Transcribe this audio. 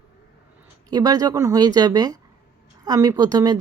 এবার যখন হয়ে যাবে, আমি প্রথমে